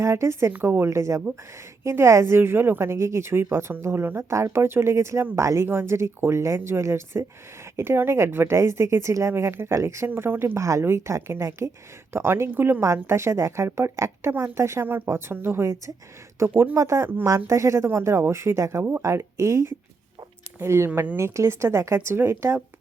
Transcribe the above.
হাটের সেনকো গোল্ডে যাব, কিন্তু অ্যাজ ইউজুয়াল ওখানে গিয়ে কিছুই পছন্দ হলো না। তারপর চলে গেছিলাম বালিগঞ্জের এই কল্যাণ জুয়েলার্সে। এটার অনেক অ্যাডভার্টাইজ দেখেছিলাম, এখানকার কালেকশন মোটামুটি ভালোই থাকে নাকি। তো অনেকগুলো মান্তাসা দেখার পর একটা মান্তাসা আমার পছন্দ হয়েছে। তো কোন মান্তাসাটা তোমাদের অবশ্যই দেখাবো। আর এই মানে নেকলেসটা দেখাচ্ছিলো, এটা।